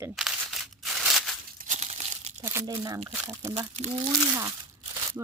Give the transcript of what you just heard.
ตัวนี้ ถ้าเพิ่นได้น้ำคักๆ เห็นบ่ อุ้ยค่ะ